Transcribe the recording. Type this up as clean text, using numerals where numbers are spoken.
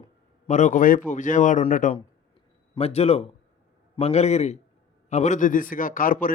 మరొక వైపు విజయవాడ ఉండటం, మధ్యలో మంగళగిరి అభివృద్ధి దిశగా కార్పొరేషన్.